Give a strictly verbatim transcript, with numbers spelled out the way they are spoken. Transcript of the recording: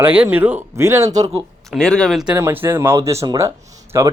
అలాగే మీరు వీలైనంత వరకు నేరుగా వెళ్తేనే మంచిదని మా ఉద్దేశం కూడా. కాబట్టి.